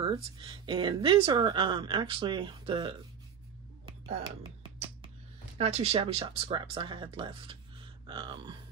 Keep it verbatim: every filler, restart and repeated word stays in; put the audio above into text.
And these are um, actually the um, Not Too Shabby Shop scraps I had left. Um,